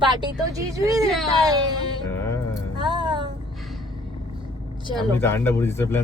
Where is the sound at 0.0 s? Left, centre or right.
Centre.